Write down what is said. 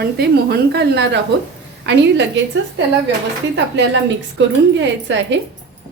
ते मोहन घालणार आहोत आणि लगेचच त्याला व्यवस्थित आपल्याला मिक्स करून घ्यायचं आहे.